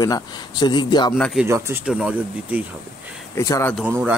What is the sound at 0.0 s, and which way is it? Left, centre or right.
Speech, centre.